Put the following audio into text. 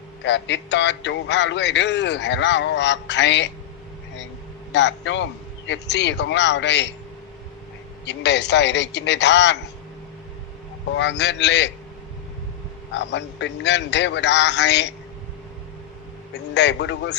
ก็ติดต่อโจพารวยเด้อ ให้ลาวเอาออกให้ ให้ญาติโยมเอฟซีของลาวได้กินได้ใช้ ได้กินได้ทาน เพราะว่าเงินเลขมันเป็นเงินเทวดาให้ เป็นได้บุญกุศ